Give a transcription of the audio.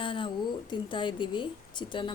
ನಾವು ತಿಂತಾ ಇದ್ದೀವಿ ಚಿತ್ರಾನ್ನ.